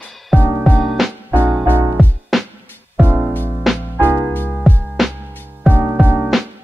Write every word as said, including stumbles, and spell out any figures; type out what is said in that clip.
(no speech)